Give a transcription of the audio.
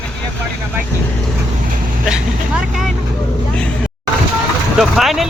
મારે કાંઈ નથી. તો ફાઇનલી.